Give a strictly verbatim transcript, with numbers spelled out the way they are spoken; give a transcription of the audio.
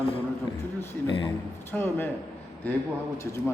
돈을 좀 줄일 수 있는 네. 방법. 처음에 대구하고 제주만.